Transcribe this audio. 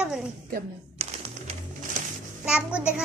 क्या बनाए? मैं आपको दिखा।